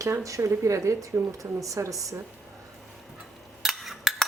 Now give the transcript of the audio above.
Şöyle bir adet yumurtanın sarısı.